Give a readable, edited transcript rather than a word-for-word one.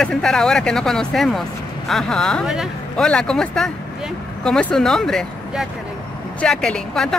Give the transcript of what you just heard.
Presentar ahora que no conocemos. Ajá. Hola. Hola, ¿cómo está? Bien. ¿Cómo es su nombre? Jacqueline. Jacqueline, ¿cuántos